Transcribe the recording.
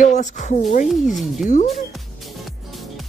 Yo, that's crazy, dude.